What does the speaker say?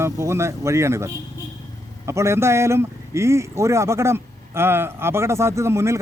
പോകുന്ന വഴിയാണിത്. അപ്പോൾ എന്തായാലും ഈ ഒരു അപകട സാധ്യത മുന്നിൽ.